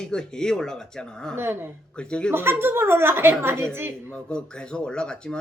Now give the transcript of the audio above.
그 회의 올라갔잖아. 네네. 그때 뭐 한두 번 올라가야 말이지. 뭐 그 계속 올라갔지만.